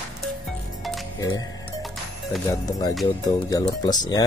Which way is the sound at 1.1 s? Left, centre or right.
Centre.